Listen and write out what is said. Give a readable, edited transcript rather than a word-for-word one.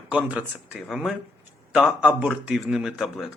Контрацептивами та абортивними таблетками.